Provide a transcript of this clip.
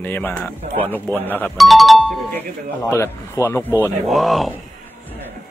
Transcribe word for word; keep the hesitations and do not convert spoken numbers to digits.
นี้มาครัวลูกบนแล้วครับวันนี้ เปิดครัวลูกบน ว้าว